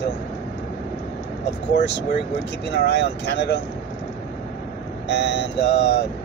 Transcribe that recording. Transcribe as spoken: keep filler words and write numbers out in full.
Of course, we're, we're keeping our eye on Canada, and uh,